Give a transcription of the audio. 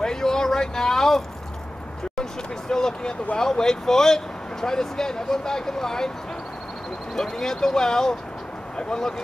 Where you are right now, everyone should be still looking at the well. Wait for it. Try this again. Everyone back in line. Looking at the well. Everyone looking.